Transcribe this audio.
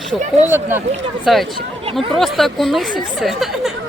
Що, холодно, зайчик? Ну просто окунись і все.